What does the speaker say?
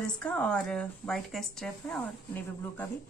इसका, और व्हाइट का स्ट्रेप है और नेवी ब्लू का भी।